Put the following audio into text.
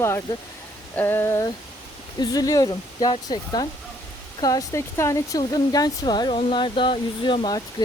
Vardı. Üzülüyorum gerçekten. Karşıda iki tane çılgın genç var. Onlar da yüzüyor mu artık?